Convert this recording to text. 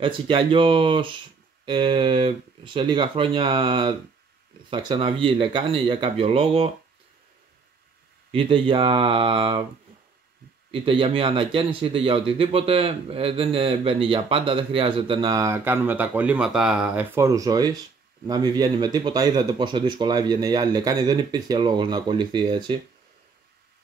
Έτσι κι αλλιώς σε λίγα χρόνια θα ξαναβγεί η λεκάνη για κάποιο λόγο, είτε για μια ανακαίνιση είτε για οτιδήποτε. Δεν μπαίνει για πάντα, δεν χρειάζεται να κάνουμε τα κολλήματα εφόρου ζωής, να μην βγαίνει με τίποτα. Είδατε πόσο δύσκολα έβγαινε η άλλη λεκάνη, δεν υπήρχε λόγος να κολληθεί έτσι.